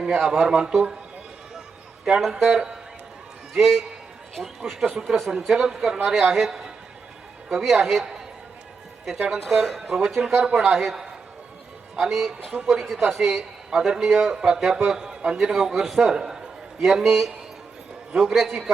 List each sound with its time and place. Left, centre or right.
0.0 s a man's voice: centre
2.3 s a man's voice: centre
3.5 s a man's voice: centre
9.3 s speech: centre
10.4 s a man's voice: centre
10.7 s a man's voice: centre
16.1 s a sound: centre
16.8 s speech: centre